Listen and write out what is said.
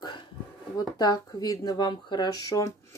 Вот так видно вам хорошо.